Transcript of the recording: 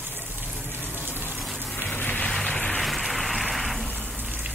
(no speech)